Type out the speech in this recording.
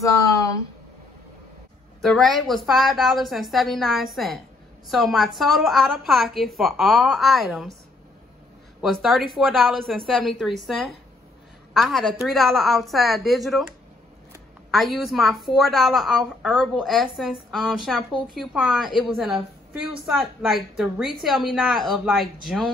The Raid was $5.79. So my total out of pocket for all items was $34.73. I had a $3 off Tide Digital. I used my $4 off Herbal Essence shampoo coupon. It was in a few, like the Retail Me Not of like June.